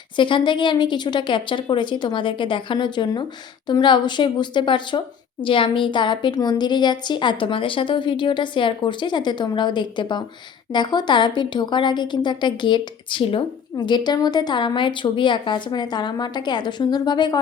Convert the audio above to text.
সেখান থেকেই আমি কিছুটা ক্যাপচার করেছি তোমাদেরকে দেখানোর জন্য। তোমরা অবশ্যই বুঝতে পারছো যে আমি তারাপীঠ মন্দিরে যাচ্ছি, আর তোমাদের সাথেও ভিডিওটা শেয়ার করছি যাতে তোমরাও দেখতে পাও। দেখো, তারাপীঠ ঢোকার আগে কিন্তু একটা গেট ছিল, গেটটার মধ্যে তারা মায়ের ছবি আঁকা আছে। মানে তারা মাটাকে এত সুন্দরভাবে।